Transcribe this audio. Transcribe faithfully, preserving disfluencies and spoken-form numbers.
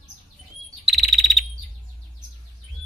(no speech)